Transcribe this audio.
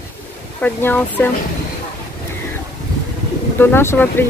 Поднялся. До нашего приезда.